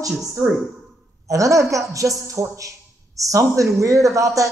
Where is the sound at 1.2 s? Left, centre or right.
Right.